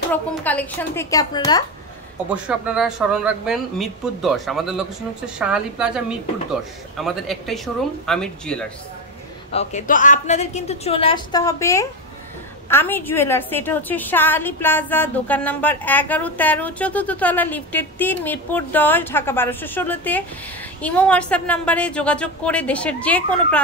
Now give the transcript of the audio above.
রকম কালেকশন থেকে আপনারা অবশ্যই আপনারা স্মরণ রাখবেন মিরপুর 10, আমাদের লোকেশন হচ্ছে শাহ আলী প্লাজা, মিরপুর 10। আমাদের একটাই শোরুম আমির জুয়েলার্স। ওকে, তো আপনাদের কিন্তু চলে আসতে হবে আমির জুয়েলার্স। এটা হচ্ছে শাহ আলী প্লাজা, দোকান নাম্বার 11-13, চতুর্থ তলা, লিফটের 3, মিরপুর 10, ঢাকা 1216-তে। ইমো হোয়াটসঅ্যাপ নাম্বারে যোগাযোগ করে দেশের যে কোনো প্রান্ত।